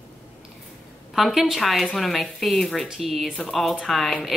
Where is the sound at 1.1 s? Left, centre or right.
Centre.